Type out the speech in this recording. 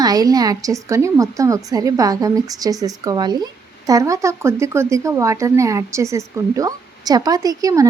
ఆయిల్ని యాడ్ చేసుకొని మొత్తం ఒకసారి బాగా మిక్స్ చేసేసుకోవాలి. తర్వాత కొద్ది కొద్దిగా వాటర్ని యాడ్ చేసేసుకుంటూ చపాతీకి మనం